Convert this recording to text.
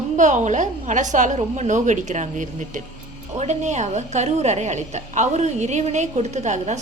ரொம்ப அவங்கள மனசால ரொம்ப நோகடிக்கிறாங்க இருந்துட்டு. உடனே அவர் கருவூராரை அழைத்தார். அவரும் இறைவனே கொடுத்ததாக தான்.